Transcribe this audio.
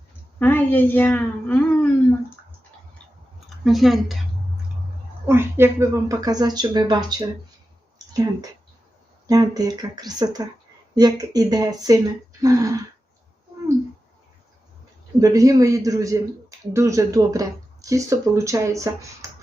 Ай-яй-яй. Гляньте. Ой, як би вам показати, щоб ви бачили. Гляньте. Гляньте, яка красота. Як іде цими. Дорогі мої друзі, дуже добре тісто виходить.